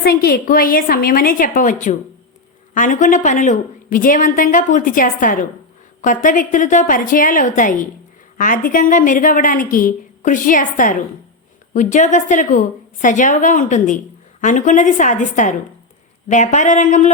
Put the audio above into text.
సంఖ్య ఎక్కువ అయ్యే సమయమనే చెప్పవచ్చు. అనుకున్న పనులు విజయవంతంగా పూర్తి చేస్తారు. కొత్త వ్యక్తులతో పరిచయాలు అవుతాయి. ఆర్థికంగా మెరుగవ్వడానికి కృషి చేస్తారు. ఉద్యోగస్తులకు సజావుగా ఉంటుంది. అనుకున్నది సాధిస్తారు. వ్యాపార రంగంలో.